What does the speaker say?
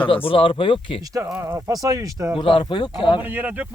Burada arpa yok ki. İşte arpa sayıyor işte. Burada arpa yok ki abi. Ama bunu yere dökme.